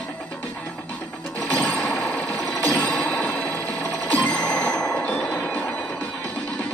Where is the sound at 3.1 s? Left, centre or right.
Centre.